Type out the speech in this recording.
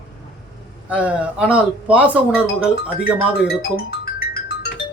ஆனால் பாச உணர்வுகள் அதிகமாக இருக்கும்.